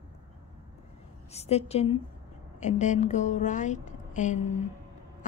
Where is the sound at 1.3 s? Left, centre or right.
Centre.